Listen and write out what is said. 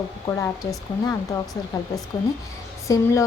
ఉప్పు కూడా యాడ్ చేసుకొని అంతా ఒకసారి కలిపేసుకొని సిమ్లో.